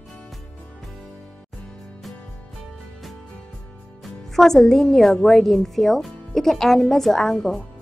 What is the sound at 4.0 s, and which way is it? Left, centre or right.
A woman's voice, centre.